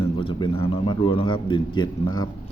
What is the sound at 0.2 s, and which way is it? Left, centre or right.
A man's voice, centre.